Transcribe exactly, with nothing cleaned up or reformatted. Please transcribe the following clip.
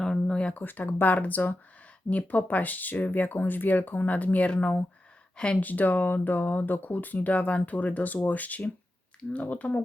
No, no jakoś tak bardzo nie popaść w jakąś wielką, nadmierną chęć do, do, do kłótni, do awantury, do złości, no bo to mogło.